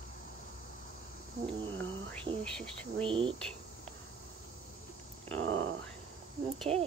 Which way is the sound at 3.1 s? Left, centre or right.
Right.